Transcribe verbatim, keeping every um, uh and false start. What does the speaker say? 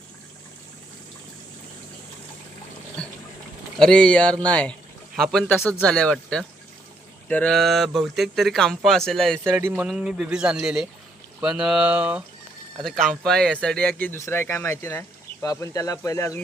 अरे यार नाही, हा पण तसंच झालंय वाटतं. तर अं, बहुतेक तरी कांफा असेल S R D म्हणून मी बेबीज आणलेले, पण अं, आता कांफा आहे S R D आहे की दुसरा आहे काय माहिती नाही, पण आपण त्याला पहिले अजून.